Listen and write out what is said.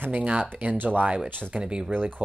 Coming up in July, which is going to be really cool.